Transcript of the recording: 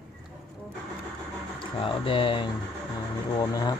ขาวแดงมีโอมนะครับ